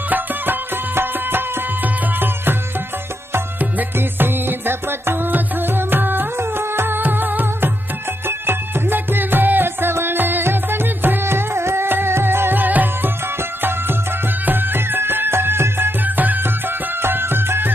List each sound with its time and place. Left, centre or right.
0.1 s music: right
4.2 s music: right
17.0 s music: right